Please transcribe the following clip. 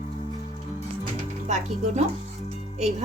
বাকিগুলো এইভাবে।